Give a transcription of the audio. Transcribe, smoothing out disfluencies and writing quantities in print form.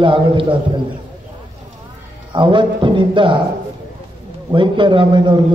ಆಗೋದಿಲ್ಲ ಅಂತ ಹೇಳಿದೆ. ಅವತ್ತಿನಿಂದ YK ರಾಮಯ್ಯನವ್ರಿಗೂ.